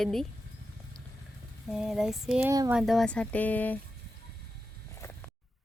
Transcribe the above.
દી એ રહીશે દવા છાંટે.